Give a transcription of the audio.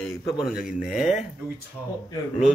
이 표본은 여기 있네. 여기 차.